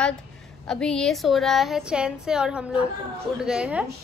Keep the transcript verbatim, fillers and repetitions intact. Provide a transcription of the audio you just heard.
अभी ये सो रहा है चैन से और हम लोग उठ गए हैं।